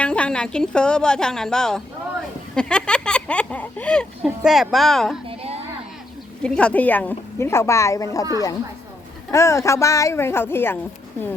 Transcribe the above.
ทางนั้นกินเฟอบ่ทางนั้นบ่ แซ่บบ่ กินข้าวเที่ยง กินข้าวบ่ายเป็นข้าวเที่ยง เออข้าวบ่ายเป็นข้าวเที่ยง.